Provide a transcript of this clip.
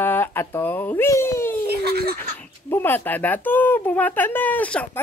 Ato, wee! Bumata na to, bumata na. Shout.